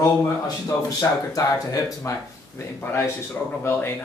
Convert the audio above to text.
Rome, als je het over suikertaarten hebt, maar in Parijs is er ook nog wel een.